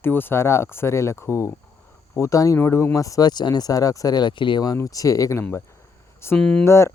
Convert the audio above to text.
સારા અક્ષરે લખવું. પોતાની નોટબુકમાં સ્વચ્છ અને સારા અક્ષરે લખી લેવાનું છે. એક નંબર સુંદર.